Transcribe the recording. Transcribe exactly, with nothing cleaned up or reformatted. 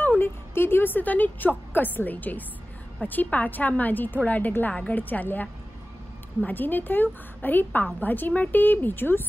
આવું ને તે દિવસે તને ચોક્કસ લઈ જઈશ. પછી પાછા માજી થોડા ડગલા આગળ ચાલ્યા. માજીને થયું, અરે, પાઉંભાજી માટે બીજું.